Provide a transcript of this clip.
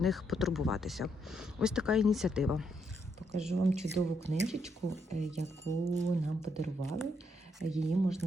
Них потурбуватися. Ось така ініціатива. Покажу вам чудову книжечку, яку нам подарували. Її можна